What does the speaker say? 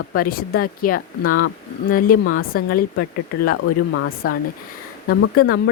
പരിശുദ്ധാക്കിയ 4 മാസങ്ങളിൽ പെട്ടിട്ടുള്ള ഒരു മാസമാണ്. നമുക്ക് നമ്മുടെ.